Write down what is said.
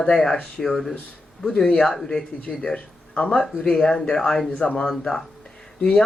Yaşıyoruz. Bu dünya üreticidir ama üreyendir aynı zamanda. Dünya.